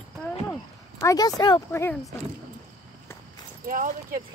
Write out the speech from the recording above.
I don't know. I guess they were playing something. Yeah, all the kids.